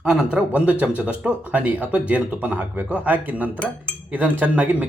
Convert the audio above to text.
ಆನಂತರ 1 ಚಮಚದಷ್ಟು ಹನಿ ಅಥವಾ ಜೇನುತುಪ್ಪನ ಹಾಕಬೇಕು. ಹಾಕಿದ ನಂತರ ಇದನ್ನು ಚೆನ್ನಾಗಿ.